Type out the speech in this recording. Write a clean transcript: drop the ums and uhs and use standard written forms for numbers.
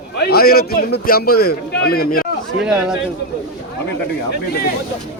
1350. அல்லுங்க மீன். அப்படியே தட்டுங்க, அப்படியே தட்டுங்க.